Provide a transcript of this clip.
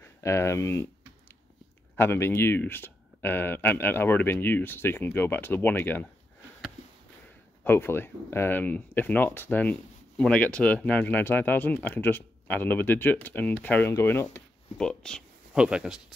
Haven't been used, and have already been used, so you can go back to the 1 again. Hopefully. If not, then when I get to 999,000, I can just add another digit and carry on going up. But hopefully I can.